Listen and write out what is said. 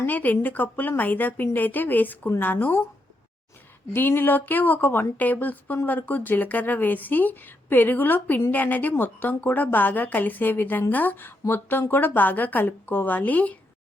2 కప్పుల మైదా పిండి అయితే వేసుకున్నాను. దీనిలోకే ఒక 1 టేబుల్ స్పూన్ వరకు జీలకర్ర వేసి పెరుగులో పిండి అనేది మొత్తం కూడా బాగా కలిసే విధంగా మొత్తం కూడా బాగా కలుపుకోవాలి.